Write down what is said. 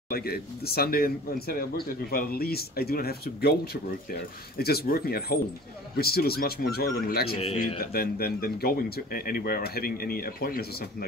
Like Sunday and Saturday I work there, but at least I do not have to go to work there. It's just working at home, which still is much more enjoyable and relaxing for me than going to anywhere or having any appointments or something like.